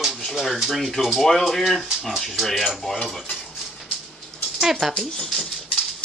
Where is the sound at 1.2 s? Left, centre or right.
Centre.